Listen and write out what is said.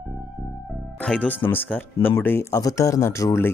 Hi those, നമസ്കാർ. നമ്മുടെ അവതാർ നാട്ടുകളിലേക്ക്.